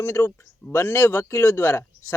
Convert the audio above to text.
મિત્રો, બંને વકીલો દ્વારા.